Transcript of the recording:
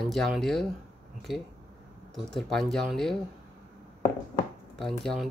Panjang dia, okey. Total panjang dia.